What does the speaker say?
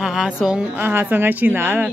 Ajá, son achinadas.